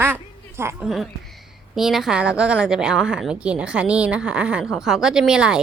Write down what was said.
มากใช่ นี่นะคะเราก็กำลังจะไปเอาอาหารมากินนะคะ นี่นะคะ อาหารของเขาก็จะมีหลาย